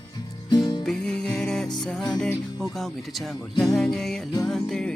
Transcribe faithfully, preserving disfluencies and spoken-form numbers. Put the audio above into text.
ပြီးခဲ့တဲ့ Sunday ဟိုကောင်းကင်တစ်ချမ်းကိုလှမ်းငယ်ရဲ့အလွမ်းသေး။